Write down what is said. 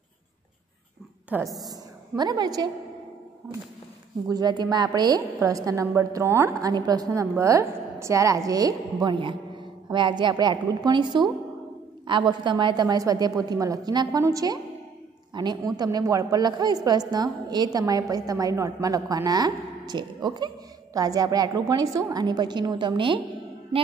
Thus. બરાબર છે. ગુજરાતીમાં આપણે પ્રશ્ન નંબર 3 અને પ્રશ્ન નંબર 4 આજે ભણ્યા. હવે આજે આપણે આટલું જ ભણીશું. આ વસ્તુ તમારે તમારી સ્વાધ્યાય પોથીમાં લખી નાખવાનું છે અને હું તમને બોર્ડ પર લખાવીશ પ્રશ્ન, એ તમારે પછી તમારી નોટમાં લખવાના છે. ઓકે, તો આજે આપણે આટલું ભણીશું અને પછીનું હું તમને.